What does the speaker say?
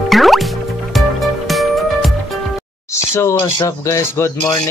So what's up guys, good morning.